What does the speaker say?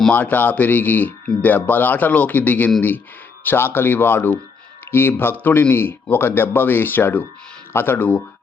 మాట పెరిగి దెబ్బలాటలోకి దిగింది. చాకలివాడు ఈ భక్తుడిని ఒక దెబ్బ వేశాడు. అతడు